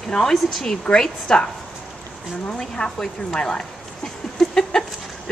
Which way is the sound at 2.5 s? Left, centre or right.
Centre.